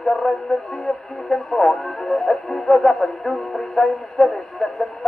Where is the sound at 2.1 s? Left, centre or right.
Centre.